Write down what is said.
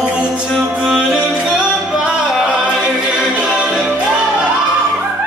Too good at goodbye.